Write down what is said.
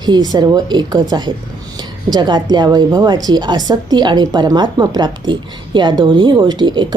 ही सर्व एकच आहेत. जगातल्या वैभवाची आसक्ती आणि परमात्मप्राप्ती या दोन्ही गोष्टी.